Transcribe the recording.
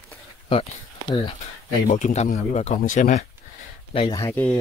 Rồi, đây bộ trung tâm là quý bà con mình xem ha. Đây là hai cái.